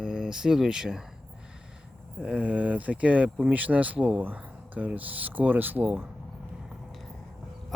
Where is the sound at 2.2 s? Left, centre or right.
Centre.